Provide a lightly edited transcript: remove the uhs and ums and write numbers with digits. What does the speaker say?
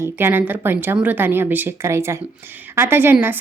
त्यानंतर पंचामृताने अभिषेक करायचा आहे. आता ज्यांना